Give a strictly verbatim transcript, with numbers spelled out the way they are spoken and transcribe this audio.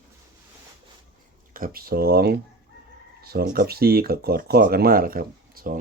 ครับสอง สองกับสี่ก็กอดข้อกันมาแล้วครับสอง